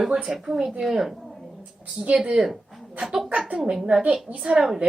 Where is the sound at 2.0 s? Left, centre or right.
Right.